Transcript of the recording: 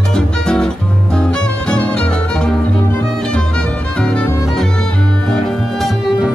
(no speech)